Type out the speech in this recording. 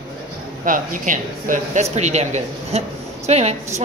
Well, you can, but that's pretty damn good. So anyway, just